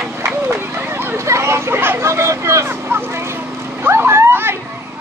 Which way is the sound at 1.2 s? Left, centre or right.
Right.